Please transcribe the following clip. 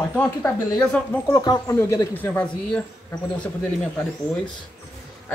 Então aqui tá beleza. Vamos colocar a melgueira aqui em cima vazia, para você poder alimentar depois.